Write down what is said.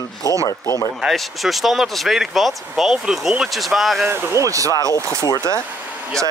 Brommer. Hij is zo standaard als weet ik wat. Behalve de rolletjes waren opgevoerd, hè? Ja.